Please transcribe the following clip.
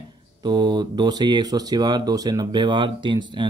तो 2 से ये 180 बार, 2 से 90 बार, 3।